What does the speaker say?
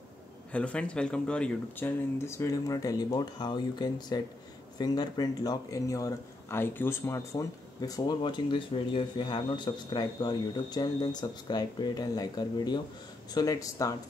Hello friends, welcome to our YouTube channel. In this video I'm going to tell you about how you can set fingerprint lock in your iQOO smartphone. Before watching this video, if you have not subscribed to our YouTube channel, then subscribe to it and like our video. So let's start.